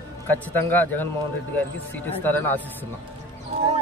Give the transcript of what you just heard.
ఖచ్చితంగా జగన్మోహన్ రెడ్డి గారికి సీట్ ఇస్తారని ఆశిస్తున్నాం.